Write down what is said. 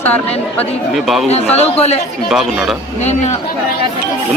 Sir, నేను 10 మీ బాబు నేను చదువుకోలే. మీ బాబు ఉన్నాడా? నేను.